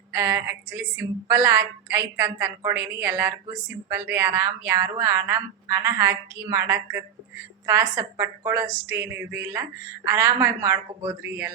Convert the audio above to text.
Actually simple ಐತೆ ಅಂತ ಅನ್ಕೊಂಡೇನಿ. ಎಲ್ಲರಿಗೂ ಸಿಂಪಲ್ ರೀ, ಆರಾಮ್. ಯಾರೂ ಹಣ ಹಣ ಹಾಕಿ ಮಾಡಕ್ಕೆ ತ್ರಾಸ ಪಟ್ಕೊಳ್ಳೋಷ್ಟೇನು ಇದು ಇಲ್ಲ, ಆರಾಮಾಗಿ ಮಾಡ್ಕೊಬೋದು ರೀ. ಎಲ್ಲ.